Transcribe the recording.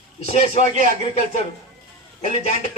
ವಿಶೇಷವಾಗಿ ಅಗ್ರಿಕಲ್ಚರ್ ಎಲ್ಲಿ ಜಾಯಿಂಟ್.